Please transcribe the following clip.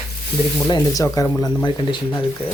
எந்திரிக்க முடியல, எந்திரிச்சா உட்கார முடியல, அந்த மாதிரி கண்டிஷன் தான் இருக்குது.